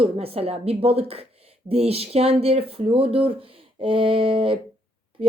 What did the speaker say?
Mesela bir balık değişkendir, fludur.